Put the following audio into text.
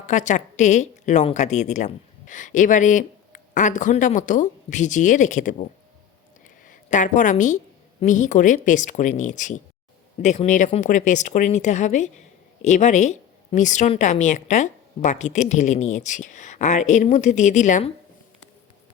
পাকা 4টে লঙ্কা দিয়ে দিলাম। এবারে আধ ঘন্টা মতো ভিজিয়ে রেখে দেব। তারপর আমি মিহি করে পেস্ট করে নিয়েছি। দেখুন, এরকম করে পেস্ট করে নিতে হবে। এবারে মিশ্রণটা আমি একটা বাটিতে ঢেলে নিয়েছি, আর এর মধ্যে দিয়ে দিলাম।